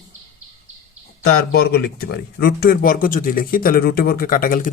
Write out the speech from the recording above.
তার বর্গ লিখতে পারি। রুট টু এর বর্গ যদি লিখি, তাহলে রুটে বর্গে কাটা গেলে।